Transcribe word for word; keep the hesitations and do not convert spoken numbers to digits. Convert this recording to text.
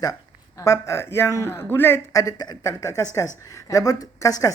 Tak. Pa, uh, yang gulai ada tak, tak letak kaskas. Lepas tu- kaskas.